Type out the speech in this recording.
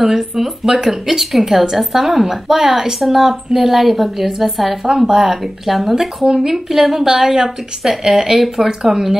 Alırsınız. Bakın 3 gün kalacağız, tamam mı? Bayağı işte neler yapabiliriz vesaire falan bayağı bir planladık. Kombin planı daha yaptık işte, airport kombini.